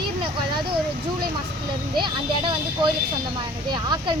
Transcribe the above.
அதாவது ஒரு ஜூலை மாதத்துலேருந்து அந்த இடம் வந்து கோயிலுக்கு சொந்தமானது. ஆட்கள்.